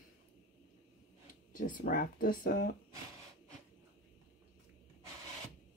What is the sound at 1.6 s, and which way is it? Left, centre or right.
Speech, left.